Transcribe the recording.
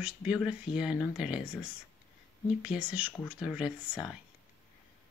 Është biografia e Nënë Terezës, një pjesë e shkurtër rreth saj.